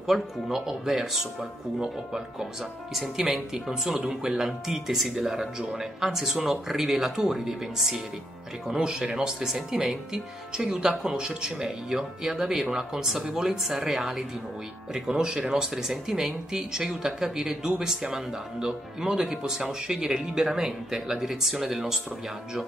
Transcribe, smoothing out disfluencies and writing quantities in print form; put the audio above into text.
Qualcuno o verso qualcuno o qualcosa. I sentimenti non sono dunque l'antitesi della ragione, anzi sono rivelatori dei pensieri. Riconoscere i nostri sentimenti ci aiuta a conoscerci meglio e ad avere una consapevolezza reale di noi. Riconoscere i nostri sentimenti ci aiuta a capire dove stiamo andando, in modo che possiamo scegliere liberamente la direzione del nostro viaggio.